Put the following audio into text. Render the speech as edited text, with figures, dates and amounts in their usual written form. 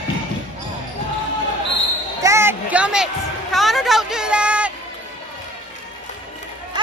Dadgummit! Connor, don't do that!